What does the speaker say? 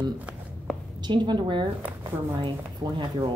Change of underwear for my 4.5-year-old.